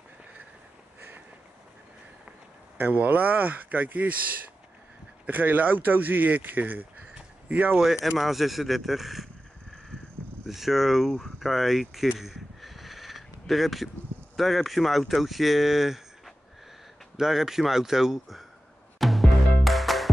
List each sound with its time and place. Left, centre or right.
2.8 s speech: right
5.2 s speech: right
8.2 s speech: centre
10.5 s speech: centre
12.2 s a sound: centre
14.3 s speech: centre
17.2 s speech: centre
18.9 s music: centre